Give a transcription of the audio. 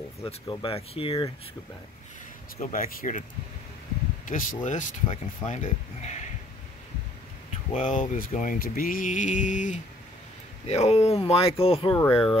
Let's go back here. Let's go back. Let's go back here to this list, if I can find it. 12 is going to be the old Michael Herrera.